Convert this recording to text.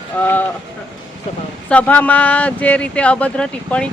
સભામાં જે રીતે અભદ્ર ટિપ્પણી.